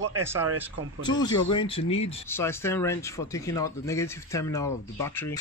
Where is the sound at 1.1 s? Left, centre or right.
Centre.